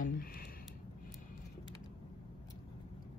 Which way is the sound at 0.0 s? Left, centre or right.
Left.